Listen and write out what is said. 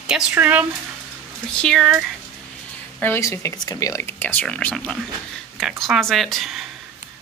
Guest room over here, or at least we think it's gonna be like a guest room or something. Got a closet.